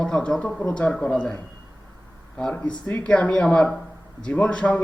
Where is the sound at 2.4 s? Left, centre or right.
Centre.